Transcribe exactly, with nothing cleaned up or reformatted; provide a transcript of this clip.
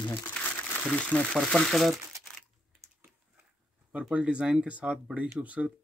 है। फिर इसमें purple colour, purple design के साथ बड़ी खूबसूरत।